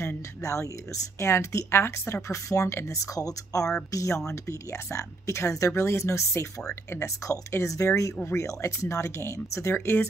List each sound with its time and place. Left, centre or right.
0.4 s speech: left
7.2 s speech: left
9.8 s speech: left